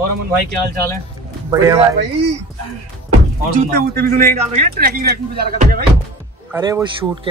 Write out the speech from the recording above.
और अमन भाई क्या हाल चाल है? बढ़िया भाई। और जूते वूते भी तूने नहीं डाल रखे हैं, ट्रैकिंग व्रैकिंग पे जा रखा था क्या भाई? अरे वो शूट के।